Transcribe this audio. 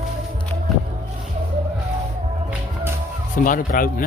Some water broken.